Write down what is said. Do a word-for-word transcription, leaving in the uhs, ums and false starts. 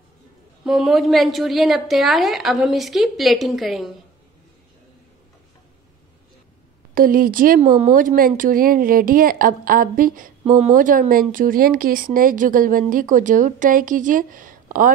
Momos Manchurian अब तैयार है। अब हम इसकी प्लेटिंग करेंगे। तो लीजिए, मोमोज मंचूरियन रेडी है। अब आप भी मोमोज और मंचूरियन की इस नई जुगलबंदी को ज़रूर ट्राई कीजिए और।